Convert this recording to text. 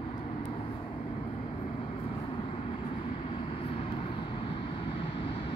(no speech)